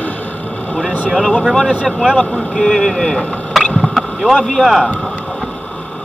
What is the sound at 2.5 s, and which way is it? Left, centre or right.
Speech, left.